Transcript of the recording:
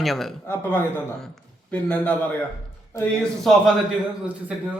അപ്പൊ വാങ്ങി തന്ന. പിന്നെന്താ പറയാ, ഈ സോഫ സെറ്റ്.